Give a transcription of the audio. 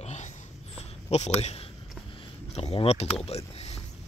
Hopefully, it's gonna warm up a little bit.